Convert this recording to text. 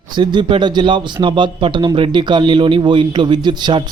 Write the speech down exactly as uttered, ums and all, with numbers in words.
సిద్దిపేట జిల్లా హుస్నాబాద్ పట్టణం రెడ్డి కాలనీలోని ఓ ఇంట్లో విద్యుత్ షార్ట్.